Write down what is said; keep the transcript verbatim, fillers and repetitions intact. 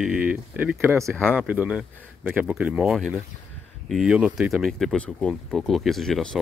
Ele cresce rápido, né? Daqui a pouco ele morre, né? E eu notei também que depois que eu coloquei esse girassol